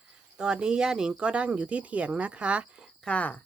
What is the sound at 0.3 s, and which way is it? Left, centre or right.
Speech, centre.